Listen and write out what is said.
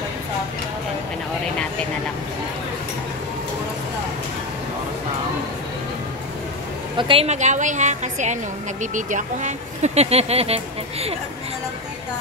Ayan, panoorin natin na lang. Huwag kayo mag-away ha, kasi ano, nagbibideo ako ha.